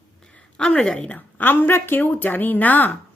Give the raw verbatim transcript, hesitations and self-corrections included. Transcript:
আমরা জানি না, আমরা কেউ জানি না।